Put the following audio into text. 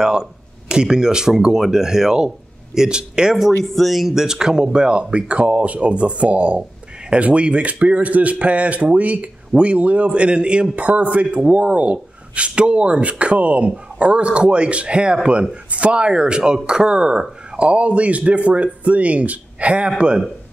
Keeping us from going to hell. It's everything that's come about because of the fall. As we've experienced this past week, we live in an imperfect world. Storms come, earthquakes happen, fires occur. All these different things happen.